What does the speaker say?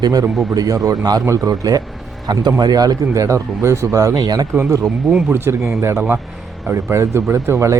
ரொம்ப பிடிக்கும். Road normal ரோட்லேயே அந்த மாதிரி ஆளுக்கு இந்த இடம் ரொம்பவே சூப்பராக இருக்கும். எனக்கு வந்து ரொம்பவும் பிடிச்சிருக்குங்க இந்த இடம்லாம். அப்படி பழுத்து பழுத்து வலை.